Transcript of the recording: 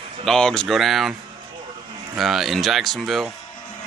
Dogs go down in Jacksonville.